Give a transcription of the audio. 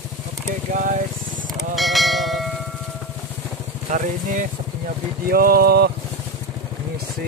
Oke guys, hari ini saya punya video ngisi.